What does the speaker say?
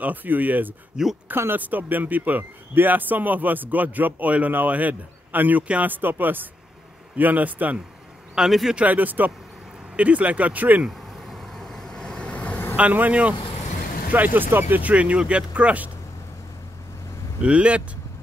A few years. You cannot stop them people. There are some of us God drop oil on our head, and you can't stop us. You understand? And if you try to stop, it is like a train. And when you try to stop the train, you'll get crushed. Let